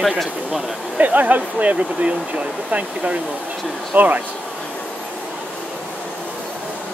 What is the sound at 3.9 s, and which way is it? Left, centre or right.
Speech, right.